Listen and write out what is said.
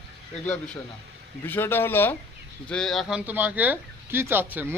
এগুলা বিষয় না। বিষয়টা হলো যে এখন তোমাকে কি চাচ্ছে।